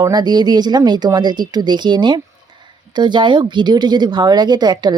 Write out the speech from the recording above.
রওনা দিয়ে দিয়েছিলাম, এই তোমাদেরকে একটু দেখিয়ে নিয়ে। তো যাই হোক, ভিডিওটি যদি ভালো লাগে তো একটা।